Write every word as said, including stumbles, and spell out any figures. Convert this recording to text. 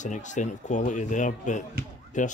An extent of quality there, but.